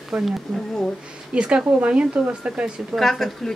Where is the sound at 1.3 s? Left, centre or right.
Right.